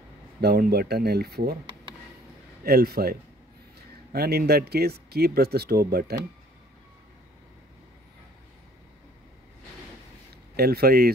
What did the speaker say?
Down button, L4, L5. And in that case, keep press the stop button. L5 is